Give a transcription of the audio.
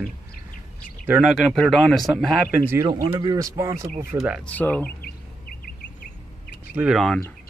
They're not going to put it on if something happens. You don't want to be responsible for that. So just leave it on.